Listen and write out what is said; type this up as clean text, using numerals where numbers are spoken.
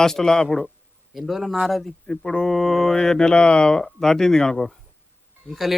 లాస్ట్లో అప్పుడు. ఎన్ని రోజులు నారది? ఇప్పుడు ఈ నెల దాటింది కనుకో. ఇంకా.